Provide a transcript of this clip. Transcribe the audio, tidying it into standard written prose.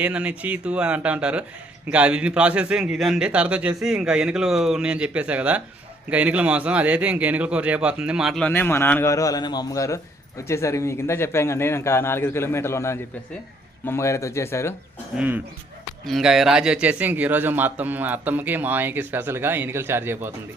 ఏందని చీతు అని అంటూ ఉంటారు. ఇంకా వీటి ప్రాసెస్ ఇంక ఇదండి. తర్వాత వచ్చేసి ఇంకా ఎనుకలు ఉన్నాయని చెప్పేసా కదా, ఇంకా ఎనుకల మాంసం అదైతే ఇంకా ఎనుకల కూర చేయబోతుంది. మాటలోనే మా నాన్నగారు అలానే మా అమ్మగారు వచ్చేసారు. మీకు ఇందా చెప్పాను కండి, ఇంకా 4-5 కిలోమీటర్లు ఉన్నాయని చెప్పేసి మా అమ్మగారు అయితే వచ్చేసారు. ఇంకా రాజు వచ్చేసి ఇంక ఈరోజు మా అత్తమ్మకి మామయ్యకి స్పెషల్గా ఎనుకలు చార్జ్ అయిపోతుంది.